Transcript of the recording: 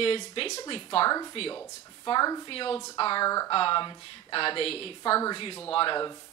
Is basically farm fields. Farm fields are, farmers use a lot of